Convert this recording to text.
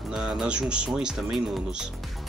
Nas junções também, nos